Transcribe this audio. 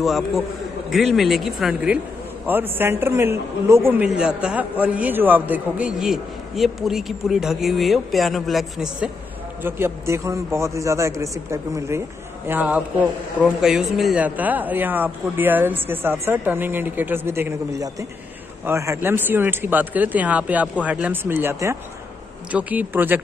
आपको ग्रिल मिलेगी, front grille, और सेंटर में लोगो मिल जाता है। और ये जो आप देखोगे ये पूरी की पूरी ढकी हुई है piano black finish से, जो कि अब देखने में बहुत ही ज़्यादा एग्रेसिव टाइप की मिल रही है। यहाँ आपको क्रोम का यूज़ मिल जाता है और यहाँ आपको DRLs के साथ साथ टर्निंग इंडिकेटर्स भी देखने को मिल जाते हैं। और हेडलैम्प्स यूनिट्स की बात करें तो यहाँ पे आपको हेडलैम्प्स मिल जाते हैं जो कि प्रोजेक्ट।